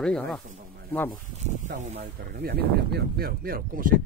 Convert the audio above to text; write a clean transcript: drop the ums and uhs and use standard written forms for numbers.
Venga, va. Vamos. Está muy mal el terreno. Mira, mira, mira, mira, mira, mira cómo se.